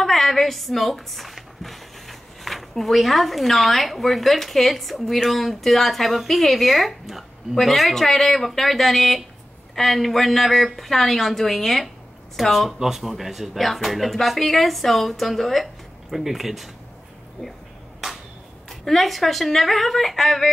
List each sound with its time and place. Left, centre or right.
0.0 s a woman's voice: centre
17.4 s speech: centre
18.0 s a sound: centre
18.7 s a woman's voice: centre